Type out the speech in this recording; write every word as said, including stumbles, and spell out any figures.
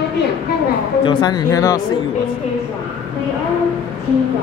九三零线到四一五二。